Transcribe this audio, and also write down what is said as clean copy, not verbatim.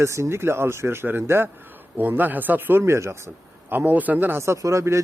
Kesinlikle alışverişlerinde ondan hesap sormayacaksın. Ama o senden hesap sorabilecek.